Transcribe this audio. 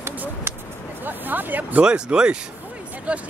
Dois, dois? É dois.